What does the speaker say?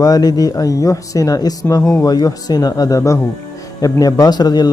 वालिदी अन युहसिन इस्महु व युहसिन अदबहु। इब्न अब्बास रज़ी।